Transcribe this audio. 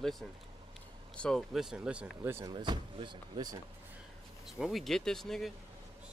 Listen. So, listen. So when we get this nigga,